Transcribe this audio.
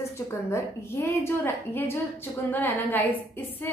चुकंदर, ये जो चुकंदर है ना गाइस, इससे।